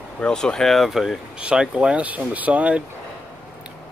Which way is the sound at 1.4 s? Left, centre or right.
Centre.